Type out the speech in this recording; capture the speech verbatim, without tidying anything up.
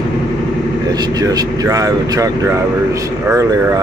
It's just driver, truck drivers. Earlier,